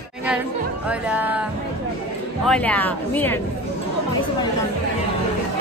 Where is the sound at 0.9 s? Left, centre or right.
Centre.